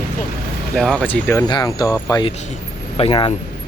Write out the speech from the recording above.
แล้วเราก็สิเดินทางต่อไปที่ไปงาน